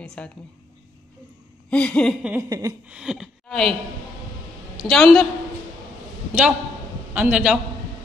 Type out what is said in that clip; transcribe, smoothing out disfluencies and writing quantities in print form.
मेरे साथ में। आए, जाओ अंदर, जाओ अंदर जाओ।